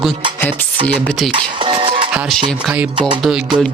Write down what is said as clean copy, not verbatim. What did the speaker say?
Bugün hepsi bitik. Her şeyim kayboldu. Gölge.